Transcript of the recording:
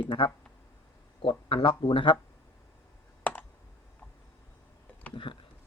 นะครับ กด unlock ดูนะครับ นะฮะ